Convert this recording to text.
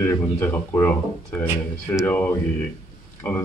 문제 같고요. 제 실력이 어느